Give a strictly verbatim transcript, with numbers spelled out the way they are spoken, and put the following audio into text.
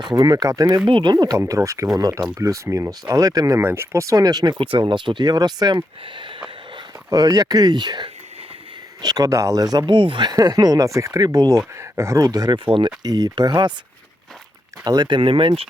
Вимикати не буду, ну там трошки воно там плюс-мінус. Але тим не менш, по соняшнику це у нас тут Євросем, е, який, шкода, але забув. Ну, у нас їх три було: Груд, Грифон і Пегас. Але тим не менш,